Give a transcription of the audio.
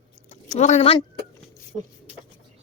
Kumuha ka na naman.